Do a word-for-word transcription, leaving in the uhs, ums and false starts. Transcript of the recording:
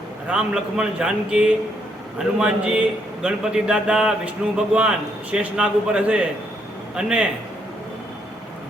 રામ, લક્ષ્મણ, જાનકી, હનુમાનજી, ગણપતિ દાદા, વિષ્ણુ ભગવાન શેષનાગ ઉપર હશે અને.